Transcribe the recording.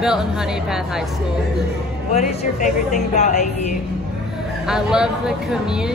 Belton Honea Path High School. What is your favorite thing about AU? I love the community.